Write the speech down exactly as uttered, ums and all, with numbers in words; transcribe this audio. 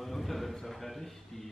Untersetzer fertig. Die